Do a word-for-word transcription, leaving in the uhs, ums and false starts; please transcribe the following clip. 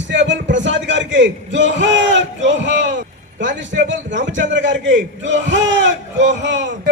Constable Prasad గారికి జోహార్ జోహార్. Constable Ramachandra గారికి జోహార్ జోహార్.